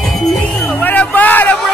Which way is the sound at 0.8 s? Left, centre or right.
Left.